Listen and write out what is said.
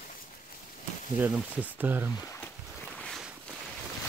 Рядом со старым.